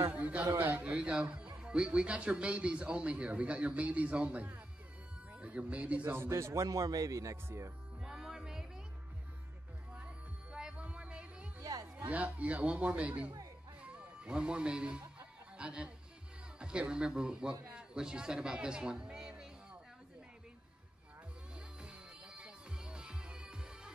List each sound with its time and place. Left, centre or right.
0.1 s a sound: centre
0.6 s speech: right
6.1 s a man's voice: right
7.4 s speech: right
8.0 s music: centre
9.9 s music: centre
11.6 s music: right
12.1 s a man's voice: right
13.9 s music: centre
16.5 s a man's voice: centre
21.5 s music: centre